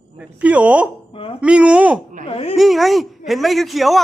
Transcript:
พี่โอ มีงู นี่ไง เห็นไหมเขียวๆอ่ะ